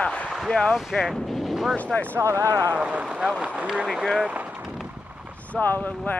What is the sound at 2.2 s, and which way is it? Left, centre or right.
Speech, right.